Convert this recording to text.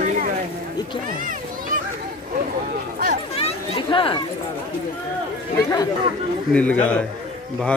ये क्या है? दिखा दिखा। नीलगाय। बाहर।